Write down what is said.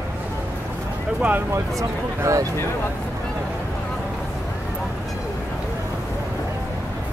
È uguale, ma siamo.